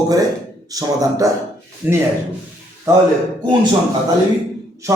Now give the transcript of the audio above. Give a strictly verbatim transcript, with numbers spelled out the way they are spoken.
করে সমাধানটা নিয়ে আসবো। তাহলে কোন সংখ্যা? তাহলে আমি।